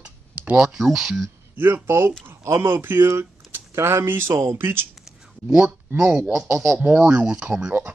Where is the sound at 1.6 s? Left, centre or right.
Right.